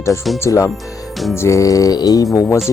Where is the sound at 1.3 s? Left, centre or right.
Left.